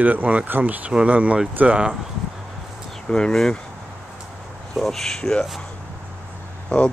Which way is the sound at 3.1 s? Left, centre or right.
Centre.